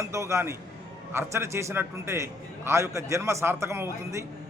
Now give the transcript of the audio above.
కానీ అర్చన చేసినట్టుంటే ఆ యొక్క జన్మ సార్థకమవుతుంది.